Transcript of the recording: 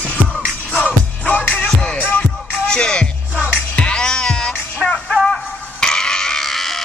Shit. Shit. Ah.